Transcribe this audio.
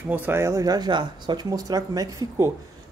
Vou mostrar ela já já, só te mostrar como é que ficou.